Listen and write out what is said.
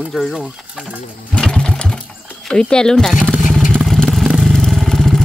Ui, chơi luôn nè.